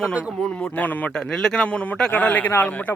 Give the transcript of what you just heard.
3 மூட்டை. 3 மூட்டை. நெல்லுக்குன்னா 3 மூட்டை, கடலைக்கு 4 மூட்டை.